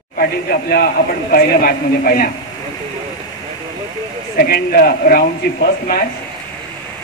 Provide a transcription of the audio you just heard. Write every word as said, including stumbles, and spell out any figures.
पाटील आपल्या आपण पहिल्या मॅच मध्ये पाहिलं. Second राऊंडची first match.